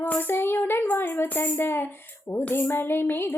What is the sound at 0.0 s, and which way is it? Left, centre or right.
Female singing, left.